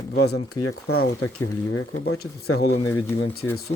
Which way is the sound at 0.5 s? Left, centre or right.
Left.